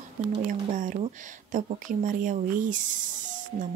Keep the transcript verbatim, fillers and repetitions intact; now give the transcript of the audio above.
Menu yang baru, Tteokbokki Maria Weiss. Nama.